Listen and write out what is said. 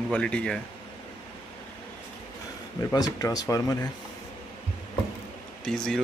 Quality क्या है। मेरे पास एक ट्रांसफार्मर है 30।